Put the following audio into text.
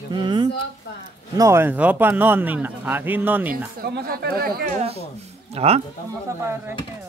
No, en sopa no, Nina. Así no, Nina. ¿Cómo sopa de res queda? ¿Ah? ¿Cómo sopa de res queda?